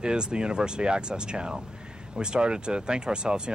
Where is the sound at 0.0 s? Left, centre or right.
Right.